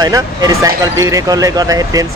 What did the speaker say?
होइन। फेरि साइकल बिग्रेकोले गर्दाखेरि टेन्सन।